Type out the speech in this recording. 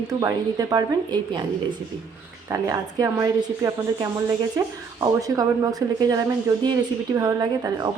বানিয়ে দিতে পারবেন এই পেঁয়াজি রেসিপি। তাহলে আজকে আমার এই রেসিপি আপনাদের কেমন লেগেছে অবশ্যই কমেন্ট বক্সে লিখে জানাবেন। যদি এই রেসিপিটি ভালো লাগে তাহলে।